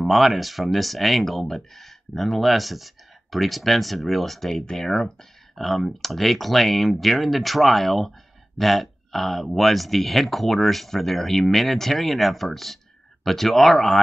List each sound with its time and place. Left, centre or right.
0.0 s speech: centre